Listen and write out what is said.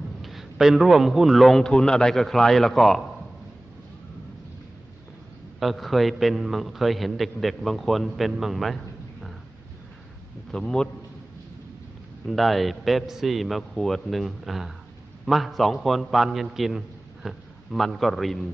เป็นร่วมหุ้นลงทุนอะไรกับใครแล้วก็ เคยเป็นเคยเห็นเด็กๆบางคนเป็นมั่งไหม สมมุติ ได้เป๊ปซี่มาขวดหนึ่ง มาสองคนปันกันกิน มันก็ริน